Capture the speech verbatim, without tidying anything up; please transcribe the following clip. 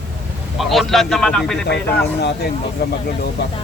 Mag-unlad naman ang Pilipinas. Bibitaw itong ano natin, wag lang maglolobat.